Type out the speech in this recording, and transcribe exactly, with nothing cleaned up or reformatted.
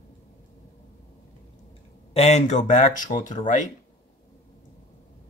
And go back, scroll to the right.